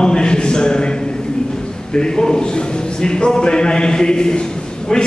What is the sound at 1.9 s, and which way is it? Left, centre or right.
A man's voice, centre.